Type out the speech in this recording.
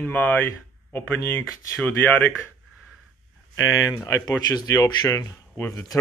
My opening to the attic, and I purchased the option with the